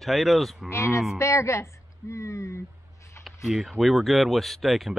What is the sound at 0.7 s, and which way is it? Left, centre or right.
Cattle, left.